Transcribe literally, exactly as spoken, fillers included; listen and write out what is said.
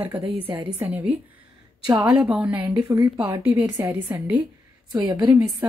కదా, ఈ శారీస్ అనేవి చాలా బాగున్నాయండి. Full party wear saris అండి. సో ఎవరు మిస్.